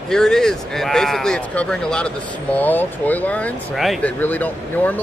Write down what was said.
Here it is, and basically it's covering a lot of the small toy lines that really don't normally